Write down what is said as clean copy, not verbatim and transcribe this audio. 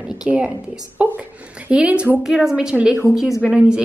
Ikea en deze ook. Hier in het hoekje, dat is een beetje een leeg hoekje, dus ik ben nog niet zeker.